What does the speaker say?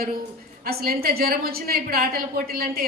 అసలు ఎంత జ్వరం వచ్చినా ఇప్పుడు ఆటల పోటీలు అంటే.